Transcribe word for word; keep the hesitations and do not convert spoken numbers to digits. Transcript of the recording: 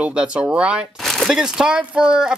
That's all right. I think it's time for a